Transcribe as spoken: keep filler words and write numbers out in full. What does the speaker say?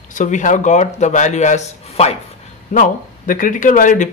So we have got the value as five. Now the critical value